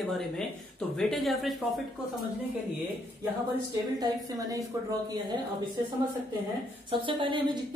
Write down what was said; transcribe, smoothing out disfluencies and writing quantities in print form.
बारे में। तो weightage average profit को समझने के लिए यहाँ पर इस टेबल टाइप से मैंने इसको ड्रॉ किया है, आप इससे समझ सकते हैं। सबसे पहले हमें जितने